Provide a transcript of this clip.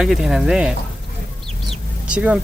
하게 되는데 지금.